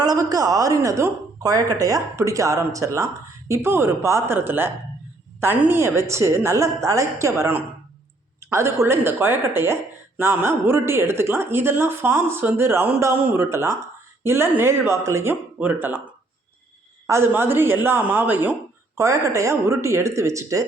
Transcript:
அளவுக்கு ஆறினதும் கொழக்கட்டையாக பிடிக்க ஆரம்பிச்சிடலாம். இப்போ ஒரு பாத்திரத்தில் தண்ணியை வச்சு நல்லா தலைக்க வரணும். அதுக்குள்ளே இந்த கொழக்கட்டையை நாம் உருட்டி எடுத்துக்கலாம். இதெல்லாம் ஃபார்ம்ஸ் வந்து ரவுண்டாகவும் உருட்டலாம், இல்லை நீள் வாக்குலையும் உருட்டலாம். அது மாதிரி எல்லா மாவையும் கொழக்கட்டையாக உருட்டி எடுத்து வச்சுட்டு.